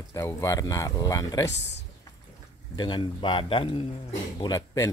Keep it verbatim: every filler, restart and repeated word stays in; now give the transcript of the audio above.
Atau warna landrace dengan badan bulat pendek.